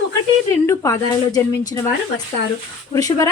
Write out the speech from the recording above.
1, 2 పాదాలలో జన్మించిన వారు వస్తారు. వృషభ.